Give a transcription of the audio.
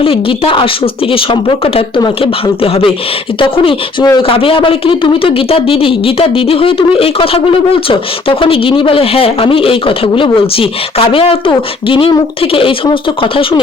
গীতা আর স্বস্তিকের সম্পর্কটা তোমাকে ভাঙতে হবে। তখনই কাবেয়া বলে, কিন্তু তুমি তো গীতার দিদি, গীতার দিদি হয়ে তুমি এই কথাগুলো বলছো। তখনই গিনি বলে, হ্যাঁ আমি এই কথাগুলো বলছি। কাবেয়া তো গিনির মুখ থেকে এই সমস্ত কথা শুনে।